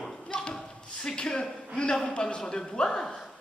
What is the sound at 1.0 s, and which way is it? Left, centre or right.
A woman's voice, left.